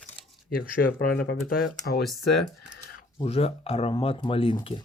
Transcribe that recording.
Якщо я правильно пам'ятаю, а ось це вже аромат малинки.